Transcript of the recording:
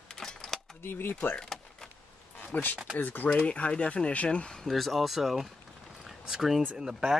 The DVD player, which is great, high definition. There's also screens in the back.